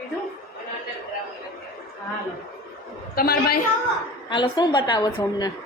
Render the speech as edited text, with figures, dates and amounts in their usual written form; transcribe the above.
બીજું? હાલો, તમારા ભાઈ, હાલો, શું બતાવો છો અમને?